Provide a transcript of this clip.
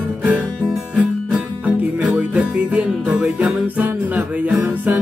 Aquí me voy despidiendo, bella manzana, bella manzana.